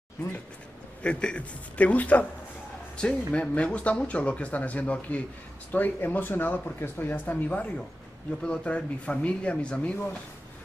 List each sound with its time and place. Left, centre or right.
1.0 s speech: centre